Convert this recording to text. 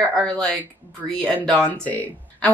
Are like Bree and Dante.